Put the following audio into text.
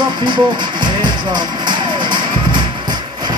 Up, people. Hands up.